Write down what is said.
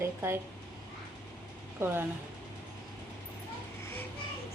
काय कळना.